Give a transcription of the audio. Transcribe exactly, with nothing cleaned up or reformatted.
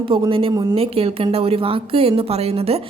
പോകുന്നതിന് മുന്നേ കേൾക്കേണ്ട ഒരു വാക്ക് എന്ന് പറയുന്നത്.